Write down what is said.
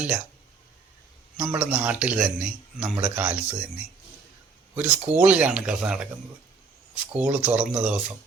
അല്ല, നമ്മുടെ നാട്ടിൽ തന്നെ, നമ്മുടെ കാലത്ത് തന്നെ ഒരു സ്കൂളിലാണ് കഥ നടക്കുന്നത്. സ്കൂൾ തുറന്ന ദിവസം.